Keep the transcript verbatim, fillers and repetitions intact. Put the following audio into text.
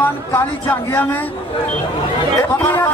काली जांघिया में।